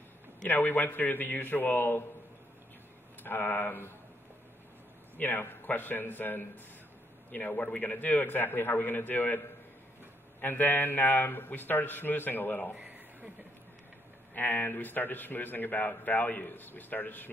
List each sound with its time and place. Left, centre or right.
0.5 s a man's voice: left
3.3 s a man's voice: left
5.1 s a man's voice: left
10.4 s a man's voice: left
12.7 s a sound: right
14.3 s a man's voice: left